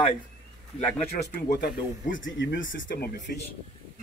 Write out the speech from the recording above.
Like natural spring water, they will boost the immune system of the fish.